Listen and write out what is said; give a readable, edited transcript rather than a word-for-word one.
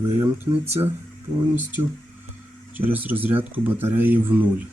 Вимкнеться повністю через розрядку батареї в нуль.